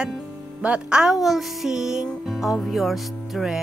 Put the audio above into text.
But I will sing of your strength.